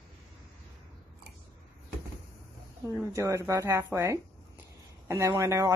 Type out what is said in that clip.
We're going to do it about halfway. And then we're going to